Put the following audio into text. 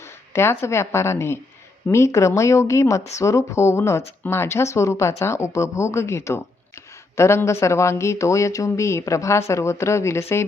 त्याच व्यापाराने मी क्रमयोगी मत्स्वरूप होऊनच माझ्या स्वरूपाचा उपभोग घेतो. तरंग सर्वांगी तोय चुंबी, प्रभा सर्वत्र विलसे.